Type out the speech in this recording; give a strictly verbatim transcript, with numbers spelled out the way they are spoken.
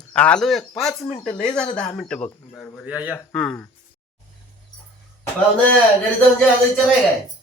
आलो एक पाच मिनिटं, लय झालं दहा मिनिटं बघ. बरं बरं, या या. हम्म. पाहुणं, घरी जाऊन जेवायचा विचार आहे काय?